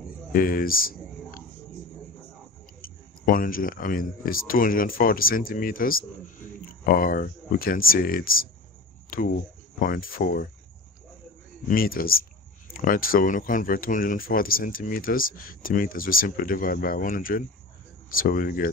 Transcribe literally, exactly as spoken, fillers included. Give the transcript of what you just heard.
is one hundred, I mean, it's two hundred forty centimeters, or we can say it's two point four meters. Right, so when we convert two hundred forty centimeters to meters, we simply divide by one hundred, so we'll get